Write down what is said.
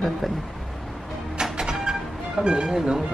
根本。他们应该能。